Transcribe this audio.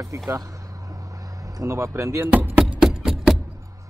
Práctica uno va aprendiendo.